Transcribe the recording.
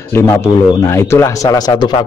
50. Nah, itulah salah satu faktor.